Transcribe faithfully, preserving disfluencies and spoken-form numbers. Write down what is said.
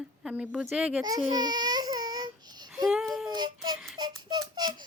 আমি বুঝে গেছি। হ্যাঁ।